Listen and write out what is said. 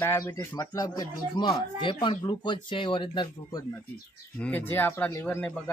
Diabetes મતલબ કે દૂધમાં જે પણ ગ્લુકોઝ છે એ ઓરિજિનલ ગ્લુકોઝ નથી, કે જે આપણા લીવરને બગાડ.